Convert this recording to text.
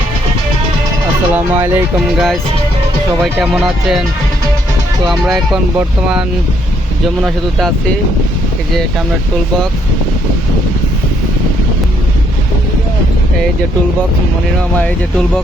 আসসালামু আলাইকুম গাইস, সবাই কেমন আছেন? তো আমরা এখন বর্তমান যমুনা সেতুতে আছি। এই যে সামনে টুল বক্স, এই যে টুল বক্স মনির মামা, এই যে টুল বক্স।